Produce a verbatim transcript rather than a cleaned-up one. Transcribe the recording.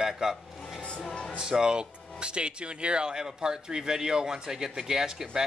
Back up. So stay tuned here. I'll have a part three video once I get the gasket back.